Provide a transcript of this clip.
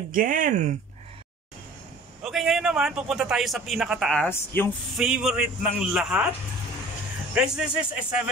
Again. Okay, ngayon naman, pupunta tayo sa pinakataas, yung favorite ng lahat. Guys, this is a 7